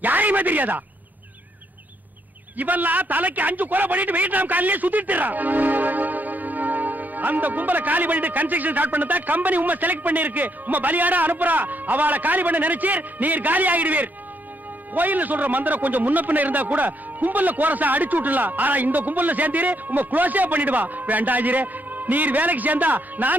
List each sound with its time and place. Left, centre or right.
0.0 s speech: right
2.5 s a man's voice: right